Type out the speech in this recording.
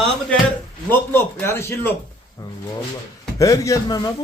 Namı değer lop lop yani şillop. Vallahi. Her gelmeme bu.